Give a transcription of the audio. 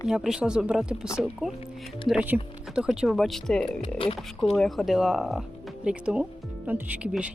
Я прийшла забрати посилку. До речі, хто хоче побачити, в яку школу я ходила рік тому, ну, трішки більше.